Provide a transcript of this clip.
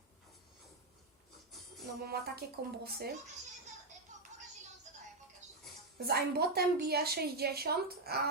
No bo ma takie kombosy. Pokaż, ile on zadaje, pokaż. Z aimbotem bije 60, a